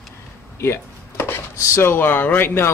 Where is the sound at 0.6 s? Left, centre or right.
Left.